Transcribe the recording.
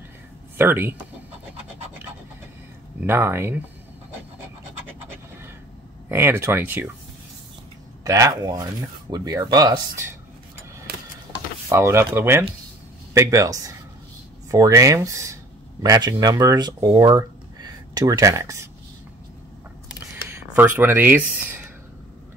30, 9, and a 22. That one would be our bust. Followed up with a win. Big Bills. 4 games, matching numbers, or 2 or 10x. First one of these.